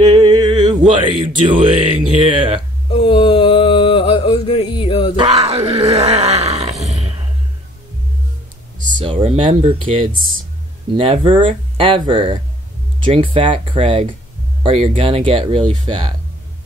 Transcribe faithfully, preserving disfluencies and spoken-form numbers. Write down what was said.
What are you doing here? Uh, I, I was gonna eat, uh, the... So remember, kids, never ever drink Fat Craig or you're gonna get really fat.